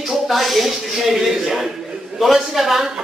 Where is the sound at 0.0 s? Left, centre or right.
Centre.